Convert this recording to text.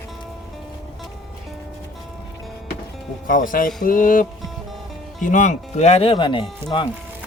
คลุกเข้าใส่ปึ๊บ พี่น้องเกลือเด้อมาเนี่ยพี่น้อง